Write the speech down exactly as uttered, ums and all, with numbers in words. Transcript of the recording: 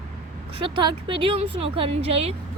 Kuşa takip ediyor musun o karıncayı?